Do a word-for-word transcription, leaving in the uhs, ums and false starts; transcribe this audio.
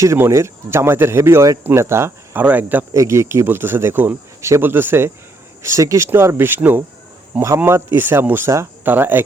মনির, জামায়াতের হেভিওয়েট নেতা, আরও এক ধাপ এগিয়ে কি বলতেছে দেখুন। সে বলতেছে, শ্রীকৃষ্ণ আর বিষ্ণু, মুহাম্মদ, ঈসা, মুসা তারা এক।